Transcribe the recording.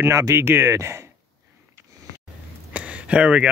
Not be good. There we go.